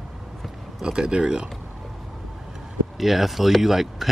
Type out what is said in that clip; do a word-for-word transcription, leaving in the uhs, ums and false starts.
Okay, there we go. Yeah, so you like